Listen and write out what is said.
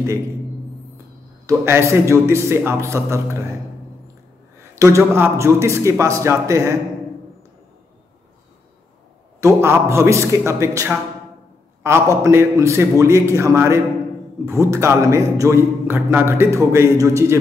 देगी। तो ऐसे ज्योतिष से आप सतर्क रहें। तो जब आप ज्योतिष के पास जाते हैं तो आप भविष्य की अपेक्षा आप अपने उनसे बोलिए कि हमारे भूतकाल में जो घटना घटित हो गई, जो चीज़ें।